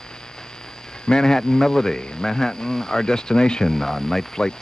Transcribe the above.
Manhattan Melody. Manhattan, our destination on Night Flight.